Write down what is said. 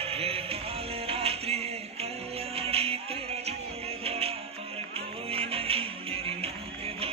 हे काल रात्रि हे कल्याणी, तेरा जोड़ धरा पर कोई नहीं, मेरी माँ के।